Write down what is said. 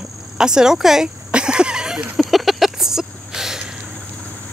I said, okay.